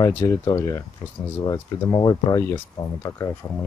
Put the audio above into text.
Территория просто называется. Придомовой проезд, по-моему, такая формулировка.